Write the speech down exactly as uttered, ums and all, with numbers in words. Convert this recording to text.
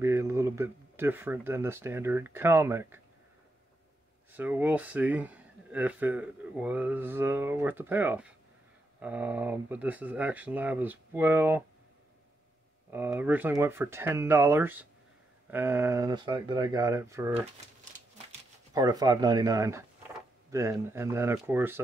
Be a little bit different than the standard comic. So we'll see if it was uh, worth the payoff. Um, but this is Action Lab as well. Uh, originally went for ten dollars, and the fact that I got it for part of five ninety-nine then. And then of course